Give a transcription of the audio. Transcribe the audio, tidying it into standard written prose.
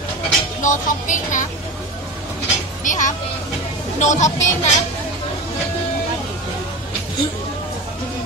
No topping นะ นี่ครับ No topping นะ